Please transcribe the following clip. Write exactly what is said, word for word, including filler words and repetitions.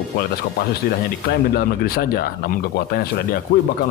Kualitas Kopassus tidak hanya diklaim di dalam negeri saja, namun kekuatannya sudah diakui bahkan.